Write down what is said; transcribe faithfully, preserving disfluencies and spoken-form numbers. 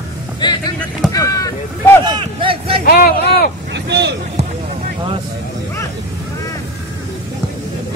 Off, off.